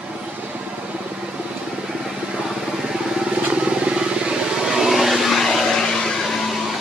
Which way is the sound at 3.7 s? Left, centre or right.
Right.